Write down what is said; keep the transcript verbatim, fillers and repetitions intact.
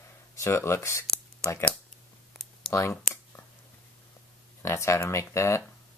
So it looks like a blank. And that's how to make that.